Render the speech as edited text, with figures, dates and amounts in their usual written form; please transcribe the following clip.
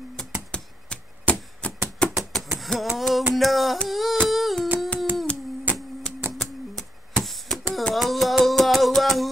Oh no. Oh, oh, oh, oh.